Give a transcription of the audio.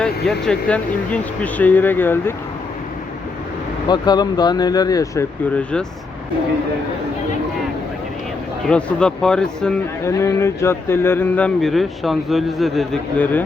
Gerçekten ilginç bir şehire geldik. Bakalım daha neler yaşayıp göreceğiz. Burası da Paris'in en ünlü caddelerinden biri, Şanzelize dedikleri.